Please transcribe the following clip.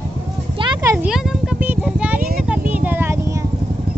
क्या कर रही हो तुम? कभी इधर जा रही हो ना कभी इधर आ रही हैं।